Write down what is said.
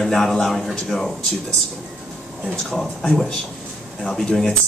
I'm not allowing her to go to this school. And it's called I Wish. And I'll be doing it.